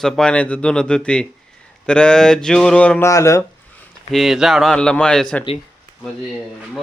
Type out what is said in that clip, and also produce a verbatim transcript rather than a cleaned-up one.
पाण्याचं धुणं धुते. तर जीवरवरून आलं, हे झाड आणलं माझ्यासाठी म्हणजे.